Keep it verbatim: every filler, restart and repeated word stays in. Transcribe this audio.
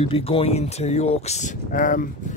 We'll be going into yolks. Um,